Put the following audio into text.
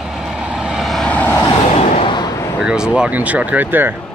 There goes the logging truck right there.